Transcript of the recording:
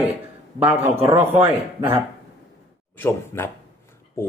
บ่าวเฒ่าก็รอคอยนะครับ ชมนะครับ ปู